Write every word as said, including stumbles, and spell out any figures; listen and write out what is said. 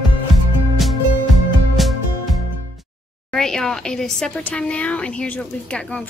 Alright, y'all, it is supper time now, and here's what we've got going for